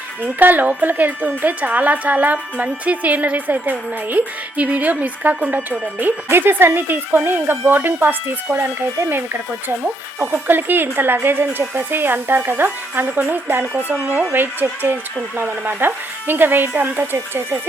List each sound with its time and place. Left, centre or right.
0.3 s speech: right
6.2 s speech: right